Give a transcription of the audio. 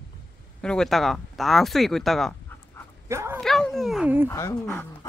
이러고 있다가 딱 숙이고 있다가 뿅! 아유.